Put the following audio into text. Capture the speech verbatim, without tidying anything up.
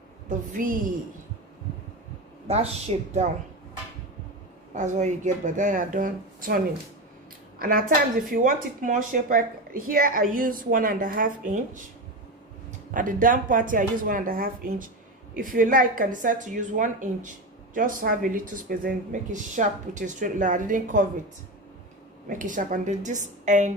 The V, that shape down. That's what you get. But then you're done turning. And at times, if you want it more shape, here I use one and a half inch. At the down part here, I use one and a half inch. If you like, you can decide to use one inch. Just have a little space and make it sharp with a straight line. I didn't curve it. Make it sharp, and then this end.